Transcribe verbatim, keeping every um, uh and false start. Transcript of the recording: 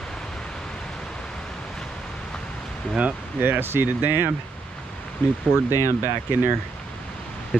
Yep, yeah, see the dam? Newport Dam back in there.